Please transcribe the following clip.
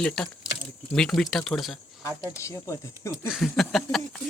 टाक मीठ, मीठ टाक थोडंसं. 8 8 शेप होत.